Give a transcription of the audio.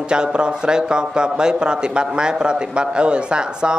ចៅប្រុសស្រីក៏គប្បីប្រតិបត្តិម៉ែប្រតិបត្តិឪឲ្យស័ក្តិសម។